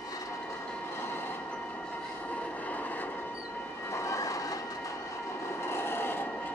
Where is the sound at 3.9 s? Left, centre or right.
Left.